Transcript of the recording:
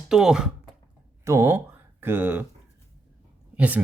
또 했습니다.